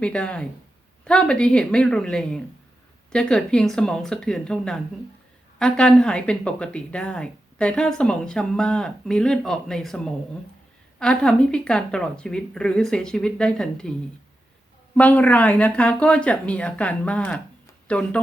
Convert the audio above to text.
ไม่ได้ ถ้าอุบัติเหตุไม่รุนแรง จะเกิดเพียงสมองสะเทือนเท่านั้น อาการหายเป็นปกติได้ แต่ถ้าสมองช้ำมากมีเลือดออกในสมอง อาจทำให้พิการตลอดชีวิตหรือเสียชีวิตได้ทันที บางรายนะคะก็จะมีอาการมากจนต้อง